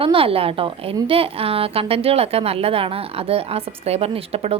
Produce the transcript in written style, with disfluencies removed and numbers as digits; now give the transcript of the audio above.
ഒന്നുമല്ല കേട്ടോ, എന്റെ കണ്ടൻറ്റുകളൊക്കെ നല്ലതാണ്, അത് ആ സബ്സ്ക്രൈബറിന് ഇഷ്ടപ്പെടും.